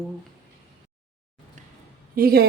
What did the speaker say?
ಈಗ.